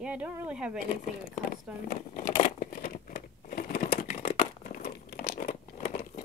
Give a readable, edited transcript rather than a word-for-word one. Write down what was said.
Yeah, I don't really have anything custom.